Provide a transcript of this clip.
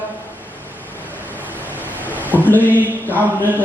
कुठलंही काम न.